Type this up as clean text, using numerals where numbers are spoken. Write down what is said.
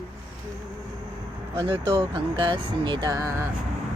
오늘도 반갑습니다.